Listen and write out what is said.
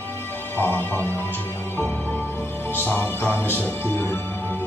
പാപമോചനവും സാത്താന്യ ശക്തികളിൽ.